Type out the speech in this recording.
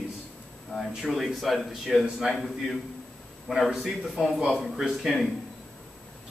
I'm truly excited to share this night with you. When I received the phone call from Chris Kinney,